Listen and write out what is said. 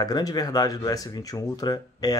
A grande verdade do S21 Ultra é